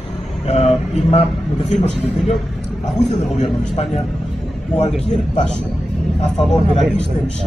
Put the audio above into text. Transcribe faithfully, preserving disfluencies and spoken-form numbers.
Uh, Inma, decir lo siguiente: yo, a juicio del Gobierno de España, cualquier paso a favor de la distensión.